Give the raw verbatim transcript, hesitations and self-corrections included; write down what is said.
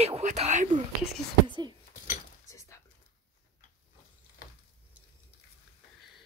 What the bro? Qu'est-ce qui s'est passé? C'est stable.